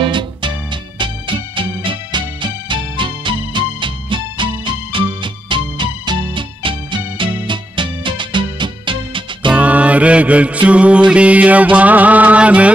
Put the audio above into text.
താരകൾ ചൂടിയ വാന.